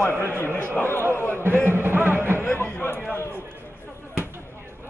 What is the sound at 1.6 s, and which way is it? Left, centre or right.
Speech, right.